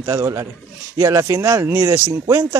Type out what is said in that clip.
Dólares. Y a la final ni de 50.